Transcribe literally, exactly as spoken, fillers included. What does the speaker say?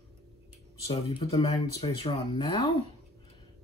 So if you put the magnet spacer on now,